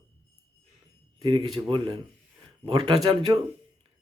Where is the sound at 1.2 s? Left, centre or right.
Right.